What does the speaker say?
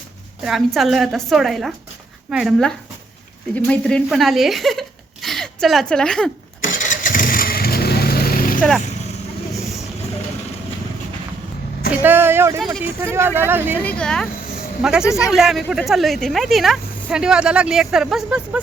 तर आम्ही चाललोय आता सोडायला मॅडमला. तिची मैत्रीण पण आली आहे. चला चला चला. इथं एवढी मोठी थंडी वाजायला लागली. मगाशी सांगले आम्ही कुठे चाललोय ते माहिती ना. थंडी वाजायला लागली एकतर. बस बस बस.